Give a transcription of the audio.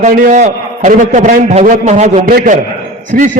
आदरणीय हरिभक्तपरायण भागवत महाराज उंबरेकर, श्री.